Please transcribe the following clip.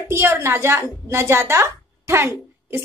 और ना ज्यादा ठंड।